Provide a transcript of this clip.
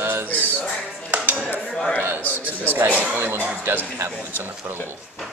Does. So this guy's the only one who doesn't have a wound, so I'm going to put a little.